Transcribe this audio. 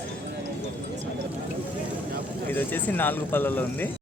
ఇది వచ్చేసి 4 పళ్ళలో ఉంది.